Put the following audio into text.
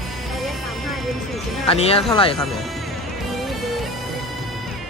S 35 M 45 อันนี้เท่าไหร่ครับเนี่ย อันนี้เบอร์